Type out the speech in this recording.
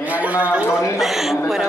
Bueno,